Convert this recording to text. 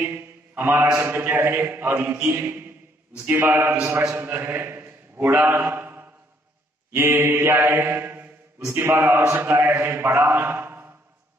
हमारा शब्द क्या है और लिखिए। उसके बाद दूसरा शब्द है घोड़ा, ये क्या है। उसके बाद और शब्द आया है बड़ा।